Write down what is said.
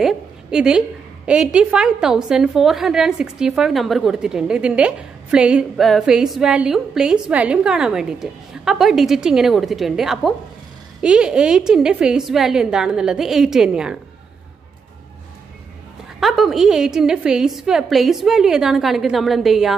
ഇതിൽ 85,465 നമ്പർ കൊടുത്തിട്ടുണ്ട്. ഇതിന്റെ ഫേസ് വാല്യൂവും പ്ലേസ് വാല്യൂവും കാണാൻ വേണ്ടിയിട്ട്. അപ്പോൾ ഡിജിറ്റ് ഇങ്ങനെ കൊടുത്തിട്ടുണ്ട്. അപ്പോൾ ഈ 8-ന്റെ ഫേസ് വാല്യൂ എന്താണെന്നുള്ളത് 8 തന്നെയാണ്. അപ്പം ഈ 8-ന്റെ പ്ലേസ് വാല്യൂ ഏതാണ് കാണിക്കുന്നത്? നമ്മൾ എന്ത് ചെയ്യുക?